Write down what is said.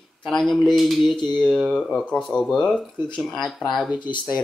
កាលណាខ្ញុំលេងវាជា crossover គឺខ្ញុំអាចប្រើវាជា stereo។